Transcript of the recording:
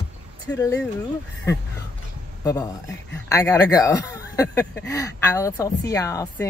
Toodaloo. Bye-bye. I gotta go. I will talk to y'all soon.